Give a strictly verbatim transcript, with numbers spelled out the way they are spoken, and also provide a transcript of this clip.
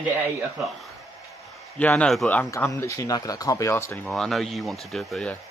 It at eight o'clock. Yeah, I know, but I'm I'm literally knackered. I can't be arsed anymore. I know you want to do it, but yeah.